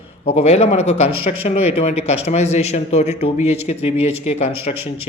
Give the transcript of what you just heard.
ఒకవేళ మనకు కన్స్ట్రక్షన్లో ఎటువంటి కస్టమైజేషన్ తోటి 2 BHK, 3 BHK construction.